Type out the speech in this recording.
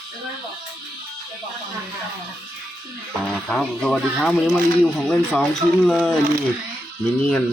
ครับ สวัสดีครับวันนี้มารีวิวของเล่น2ชิ้นเลยนี่มินเนี่ยน